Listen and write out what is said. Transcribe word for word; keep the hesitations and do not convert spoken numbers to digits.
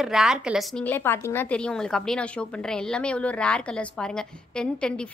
Rare colours நீங்களே பார்த்தீங்கன்னா தெரியும் உங்களுக்கு. அப்படியே நான் ஷோ பண்ணுறேன். எல்லாமே எவ்வளோ ரேர் கலர்ஸ் பாருங்கள். Ten ten.